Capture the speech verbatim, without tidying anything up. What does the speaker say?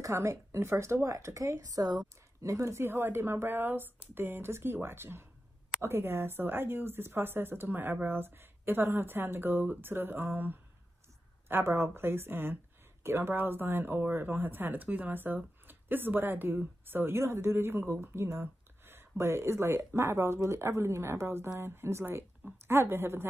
Comment and first to watch, okay? So if you wanna see how I did my brows, then just keep watching. Okay guys, so I use this process to do my eyebrows if I don't have time to go to the um eyebrow place and get my brows done, or if I don't have time to tweeze myself. This is what I do. So you don't have to do this, you can go, you know. But it's like my eyebrows really, I really need my eyebrows done. And it's like, I have been having time.